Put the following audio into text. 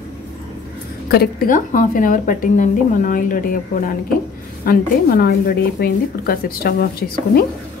కరెక్ట్గా half an hour పట్టిందండి మన ఆయిల్ రెడీ అయిపోవడానికి. అంతే, మన ఆయిల్ రెడీ అయిపోయింది. ఇప్పుడు కాసేపు స్టవ్ ఆఫ్ చేసుకుని.